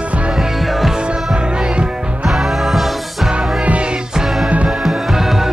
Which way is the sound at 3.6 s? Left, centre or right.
Right.